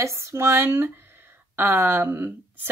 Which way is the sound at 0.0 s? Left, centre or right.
Right.